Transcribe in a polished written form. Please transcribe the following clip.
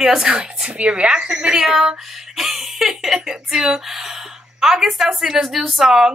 Video is going to be a reaction video to August Alsina's new song.